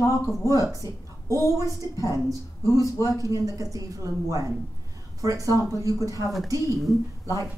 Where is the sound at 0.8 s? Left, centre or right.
Left.